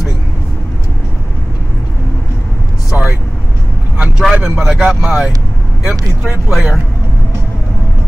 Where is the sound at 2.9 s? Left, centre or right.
Centre.